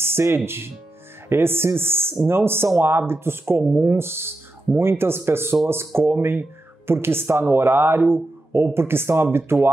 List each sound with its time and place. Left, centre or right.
0.0 s music: right
1.3 s speech: right